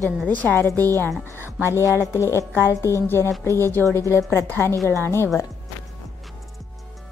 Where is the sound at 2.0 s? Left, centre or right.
Left.